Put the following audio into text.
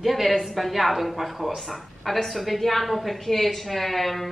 Di avere sbagliato in qualcosa. Adesso vediamo perché c'è.